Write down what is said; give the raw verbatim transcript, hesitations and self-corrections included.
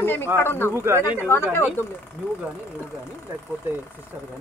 మేము ఇక్కడ ఉన్నాం. నువ్వు కానీ నువ్వు లేదంటే లోనకే కానీ వద్దు మేము. నువ్వు కానీ నువ్వు కానీ లేకపోతే సిస్టర్ కానీ.